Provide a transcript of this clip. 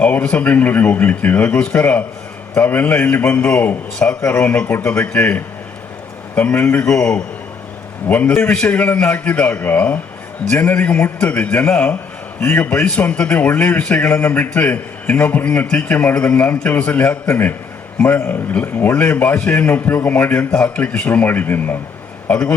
ಅವರು ಸಹ ಬೆಂಗಳೂರಿಗೆ ಹೋಗ್ಲಿಕ್ಕೆ. ಅದಕ್ಕೋಸ್ಕರ ತಾವೆಲ್ಲ ಇಲ್ಲಿ ಬಂದು ಸಹಕಾರವನ್ನು ಕೊಟ್ಟದಕ್ಕೆ ತಮ್ಮೆಲ್ಲರಿಗೂ ಒಂದೇ ವಿಷಯಗಳನ್ನು ಹಾಕಿದಾಗ ಜನರಿಗೆ ಮುಟ್ತದೆ. ಜನ ಈಗ ಬಯಸುವಂಥದ್ದೇ ಒಳ್ಳೆಯ ವಿಷಯಗಳನ್ನು ಬಿಟ್ಟರೆ ಇನ್ನೊಬ್ಬರನ್ನ ಟೀಕೆ ಮಾಡೋದನ್ನು ನಾನು ಕೆಲವು ಸಲ ಹಾಕ್ತೇನೆ. ಒಳ್ಳೆಯ ಭಾಷೆಯನ್ನು ಉಪಯೋಗ ಮಾಡಿ ಅಂತ ಹಾಕ್ಲಿಕ್ಕೆ ಶುರು ಮಾಡಿದ್ದೇನೆ ನಾನು. ಅದಕ್ಕೋಸ್ಕರ.